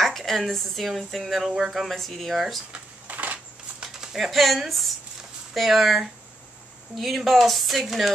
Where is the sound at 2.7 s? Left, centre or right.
Right.